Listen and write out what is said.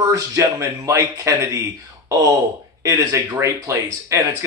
First Gentleman Mike Kennedy. Oh, it is a great place, and it's